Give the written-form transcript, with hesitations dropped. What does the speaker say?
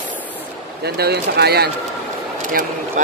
Diyan daw yung sakayan. Yung